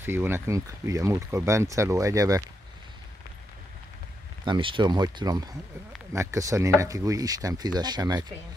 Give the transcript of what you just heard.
Fiú nekünk, ugye múltkor Benceló, egyebek. Nem is tudom, hogy tudom megköszönni nekik, úgy Isten fizesse meg.